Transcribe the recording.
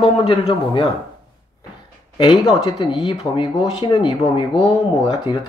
번 문제를 좀 보면 A가 어쨌든 이 범위고 C는 이 범위고 뭐 하여튼 이렇다.